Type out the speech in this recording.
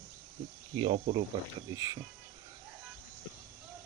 কি অপরূপ একটা দৃশ্য।